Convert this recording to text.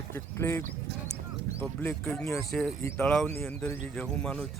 કેટલી પબ્લિક અહીંયા છે. એ તળાવની અંદર જે જહુમાનું.